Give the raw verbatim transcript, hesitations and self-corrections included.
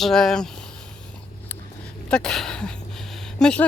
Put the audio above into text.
Że tak myślę,